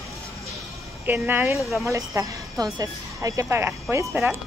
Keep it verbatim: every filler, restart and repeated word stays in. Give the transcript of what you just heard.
Que nadie los va a molestar. Entonces hay que pagar. Voy a esperar.